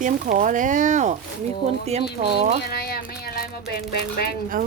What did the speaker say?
ตรียมขอแล้ว มีคนเตรียมขอ มีอะไรอ่ะมีอะไรมาแบ่งแบ่งแบ่ง เอา